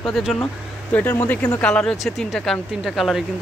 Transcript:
আপনাদের জন্য। তো এটার মধ্যে কিন্তু কালার রয়েছে তিনটা কালারে কিন্তু।